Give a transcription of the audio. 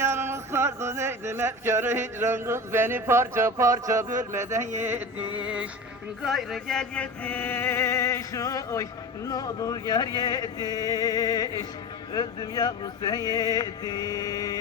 Yanımı sardı neydim efkarı hicran kız beni parça parça bölmeden yetiş. Gayrı gel yetiş, oy ne olur yar yetiş. Öldüm yavru sen yetiş.